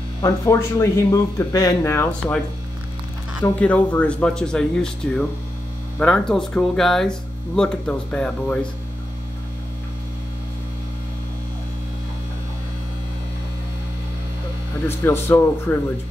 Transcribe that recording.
Unfortunately, he moved to Bend now, so I don't get over as much as I used to. But aren't those cool guys? Look at those bad boys. I just feel so privileged.